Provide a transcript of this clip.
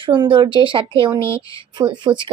সৌন্দর্যের সাথে উনি ফুচকা।